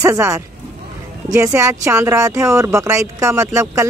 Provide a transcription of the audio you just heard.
1000। जैसे आज चांद रात है और बकरीद का मतलब कल।